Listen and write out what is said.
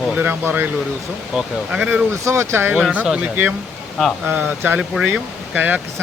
പുല്ലൂരാംപാറയിൽ ഒരു ദിവസം. അങ്ങനെ ഒരു ഉത്സവ ചായലാണ് പുലിക്കയം ചാലിപ്പുഴയും കയാക്ക്.